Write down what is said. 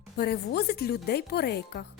Перевозить людей по рейках.